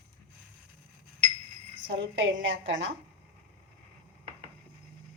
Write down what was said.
ಸ್ವಲ್ಪ ಎಣ್ಣೆ ಹಾಕೋಣ.